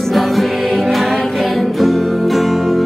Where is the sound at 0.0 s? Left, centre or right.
Centre.